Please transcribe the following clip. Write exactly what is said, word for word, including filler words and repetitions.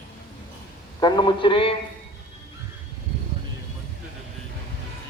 ಕಣ್ಣು ಮುಚ್ಚಿರಿ.